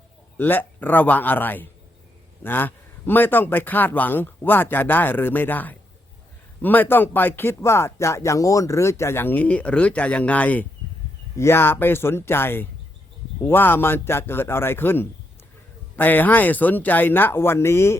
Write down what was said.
และระวังอะไร นะไม่ต้องไปคาดหวังว่าจะได้หรือไม่ได้ ไม่ต้องไปคิดว่าจะอย่างโน้นหรือจะอย่างนี้หรือจะยังไง อย่าไปสนใจ ว่ามันจะเกิดอะไรขึ้น แต่ให้สนใจณวันนี้